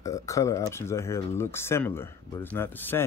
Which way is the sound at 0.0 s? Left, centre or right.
Centre.